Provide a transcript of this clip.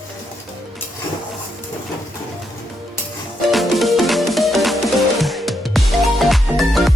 (no speech)